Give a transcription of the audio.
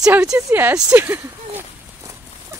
Chciał cię zjeść.